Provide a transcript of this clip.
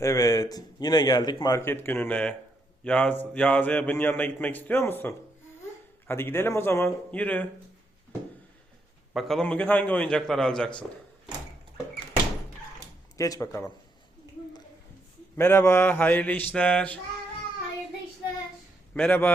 Evet, yine geldik market gününe. Yağız abinin yanına gitmek istiyor musun? Hadi gidelim o zaman. Yürü. Bakalım bugün hangi oyuncaklar alacaksın? Geç bakalım. Merhaba, hayırlı işler. Hayırlı işler. Merhaba.